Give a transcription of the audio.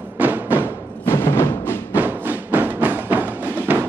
(no speech)